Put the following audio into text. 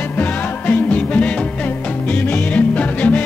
Trate indiferente y mire tardíamente.